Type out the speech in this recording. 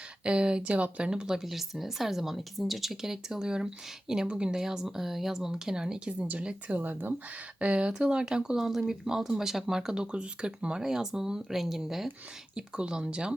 Cevaplarını bulabilirsiniz. Her zaman iki zincir çekerek tığlıyorum. Yine bugün de yazmamın kenarını iki zincirle tığladım. Tığlarken kullandığım ipim Altın Başak marka 940 numara, yazmamın renginde ip kullanacağım.